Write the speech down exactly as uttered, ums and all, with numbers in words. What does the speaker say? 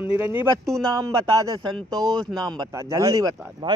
नहीं रही, बस तू नाम बता दे संतोष, नाम बता, जल्दी बता दे। भाई।